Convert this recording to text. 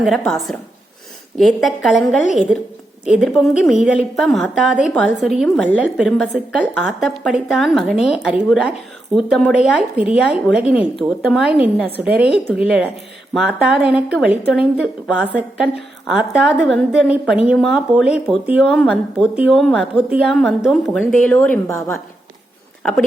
பாசுரம். ஏத்தக் களங்கள் எதிர்பொங்கி மீதளிப்ப மாத்தாதை பால் சொரியும் வள்ளல் பெரும்பசுக்கள் ஆத்தப்படைத்தான் மகனே அறிவுராய் ஊத்தமுடையாய் பெரியாய் உலகினில் தோத்தமாய் நின்ன சுடரே துயிலழ மாத்தாதெனக்கு வழித்துணைந்து வாசக்கண் ஆத்தாது வந்தனை பணியுமா போலே போத்தியாம் வந்தோம் புகழ்ந்தேலோர் எம்பாவாய். அப்படி.